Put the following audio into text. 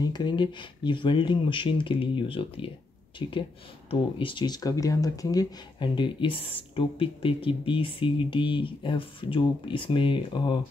नहीं करेंगे, ये वेल्डिंग मशीन के लिए यूज़ होती है, ठीक है। तो इस चीज़ का भी ध्यान रखेंगे। एंड इस टॉपिक पे कि BCDF जो इसमें।